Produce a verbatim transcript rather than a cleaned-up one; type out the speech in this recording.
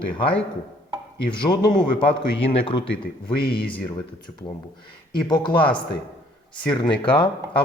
Гайку і в жодному випадку її не крутити. Ви її зірвете, цю пломбу. І покласти сірника.